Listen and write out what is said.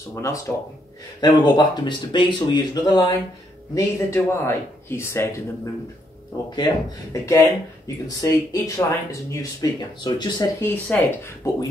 Someone else talking. Then we go back to Mr. B, so we use another line. Neither do I, he said in a mood. Okay, again, you can see each line is a new speaker. So it just said he said, but we